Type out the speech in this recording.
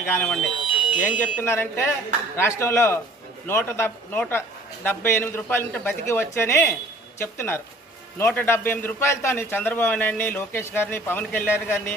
కానివ్వండి, ఏం చెప్తున్నారంటే రాష్ట్రంలో 178 రూపాయలు ఉంటే బతికి వచ్చని చెప్తున్నారు. 178 రూపాయలతో చంద్రబాబు నాయుడిని, లోకేష్ గారిని, పవన్ కళ్యాణ్ గారిని.